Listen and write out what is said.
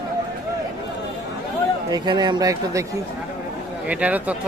এখানে আমরা একটু দেখি, এটারও তথ্য।